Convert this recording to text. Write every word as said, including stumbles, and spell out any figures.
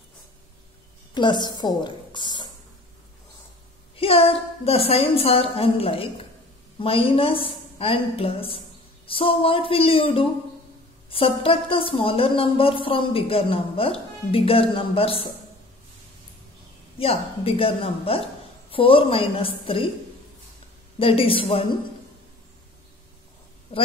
Plus four x. Here the signs are unlike, minus and plus. So what will you do? Subtract the smaller number from bigger number, bigger numbers. Yeah, bigger number. four minus three, that is one.